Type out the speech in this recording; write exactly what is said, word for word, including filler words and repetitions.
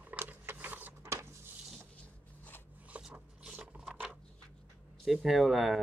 Tiếp theo là.